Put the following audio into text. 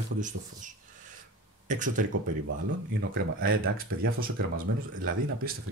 Έρχονται στο φως. Εξωτερικό περιβάλλον, είναι ο εντάξει, παιδιά, αυτός ο κρεμασμένος, δηλαδή είναι απίστευτο.